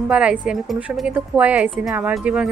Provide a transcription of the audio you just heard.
আইছি, আমি কোনো সময় কিন্তু খোয়াই আইছি না আমার জীবন।